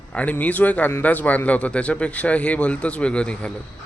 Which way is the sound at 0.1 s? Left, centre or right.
Centre.